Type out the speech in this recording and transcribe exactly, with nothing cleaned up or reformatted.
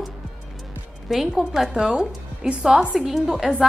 Bem completão. E só seguindo exatamente